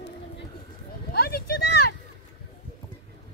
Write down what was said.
Hadi Çınar.